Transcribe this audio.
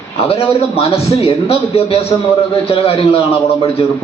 അവരവരുടെ മനസ്സിൽ എന്താ വിദ്യാഭ്യാസം എന്ന് പറയുന്നത്? ചില കാര്യങ്ങൾ കാണാൻ പഠിച്ച്.